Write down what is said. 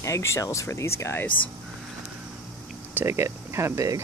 Eggshells for these guys to get kind of big.